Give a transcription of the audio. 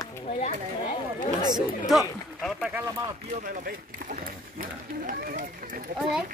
Là sotto.